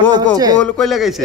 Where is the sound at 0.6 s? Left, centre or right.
Centre.